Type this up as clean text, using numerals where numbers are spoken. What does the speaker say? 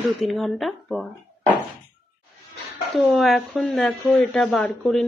2-3 ঘন্টা পর। তো এখন দেখো এটা বার করে।